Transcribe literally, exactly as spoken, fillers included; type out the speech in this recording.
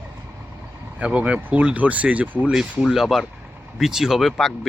এবং ফুল ধরছে, এই যে ফুল, এই ফুল আবার বিচি হবে, পাকবে।